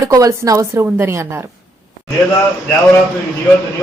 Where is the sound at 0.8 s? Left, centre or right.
Right.